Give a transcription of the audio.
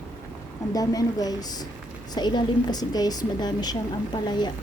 Ang dami ano guys. Sa ilalim kasi guys, madami siyang ampalaya.